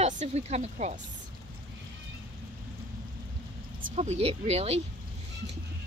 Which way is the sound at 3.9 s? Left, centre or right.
Right.